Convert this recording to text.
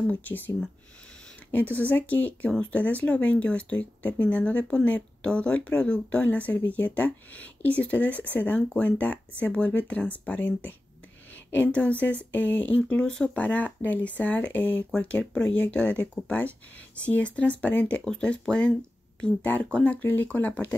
Muchísimo. Entonces aquí, como ustedes lo ven, yo estoy terminando de poner todo el producto en la servilleta y si ustedes se dan cuenta, se vuelve transparente. Entonces, incluso para realizar cualquier proyecto de decoupage, si es transparente, ustedes pueden pintar con acrílico la parte